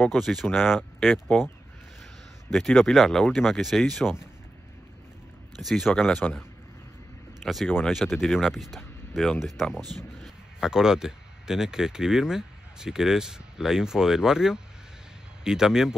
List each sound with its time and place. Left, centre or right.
0.0 s speech: centre
2.5 s speech: centre
5.6 s speech: centre
7.4 s speech: centre
9.8 s speech: right
10.2 s speech: centre